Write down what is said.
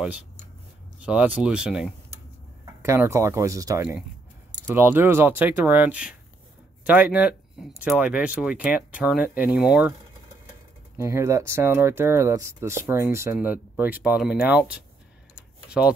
So that's loosening. Counterclockwise is tightening. So what I'll do is I'll take the wrench, tighten it until I basically can't turn it anymore. You hear that sound right there? That's the springs and the brakes bottoming out. So I'll